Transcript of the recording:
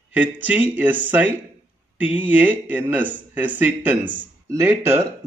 Hesitans, hesitance. Later,